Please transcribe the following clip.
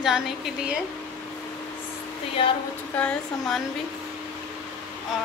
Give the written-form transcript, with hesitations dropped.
जाने के लिए तैयार हो चुका है सामान भी। और।